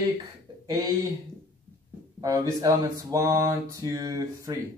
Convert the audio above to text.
Take A with elements 1, 2, 3.